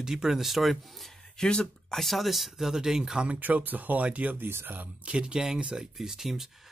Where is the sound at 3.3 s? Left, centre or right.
Right.